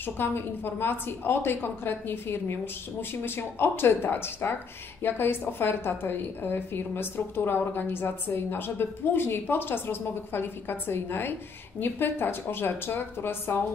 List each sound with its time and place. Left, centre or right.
0.0 s a woman's voice: left